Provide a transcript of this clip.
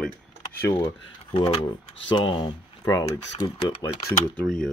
Sure, whoever saw them probably scooped up like 2 or 3 of.